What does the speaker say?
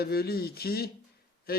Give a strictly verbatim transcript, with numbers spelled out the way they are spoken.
Bölü iki.